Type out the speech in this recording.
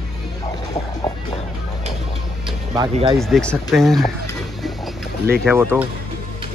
बाकी गाइस देख सकते हैं लेक है वो तो।